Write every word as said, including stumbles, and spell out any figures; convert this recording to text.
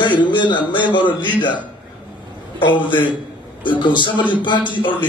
Remain a member or leader of the Conservative Party or the